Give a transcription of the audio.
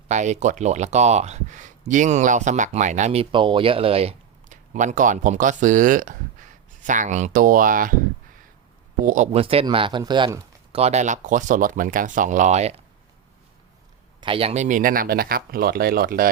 ไปกดโหลดแล้วก็ ยิ่งเราสมัครใหม่นะมีโปรเยอะเลย วันก่อนผมก็ซื้อ สั่งตัว ปูอบวุ้นเส้นมาเพื่อนๆ ก็ได้รับโค้ดส่วนลดเหมือนกัน 200 ใครยังไม่มีแนะนำเลยนะครับ โหลดเลยโหลดเลย